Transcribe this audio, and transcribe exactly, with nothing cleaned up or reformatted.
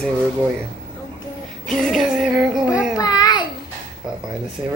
Sem vergonha. Quem que é sem vergonha? Papai. Papai não é sem vergonha.